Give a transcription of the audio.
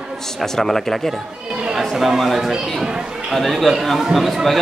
Asrama laki-laki ada? Asrama laki-laki ada juga, namun sebagian.